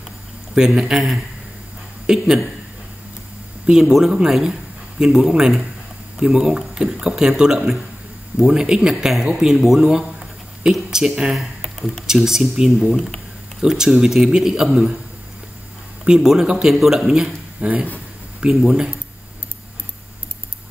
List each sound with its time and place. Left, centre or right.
0.6 s speech: centre
3.6 s a man's voice: centre
11.3 s a sound: centre
12.1 s speech: centre
16.0 s speech: centre
17.6 s speech: right
18.5 s speech: centre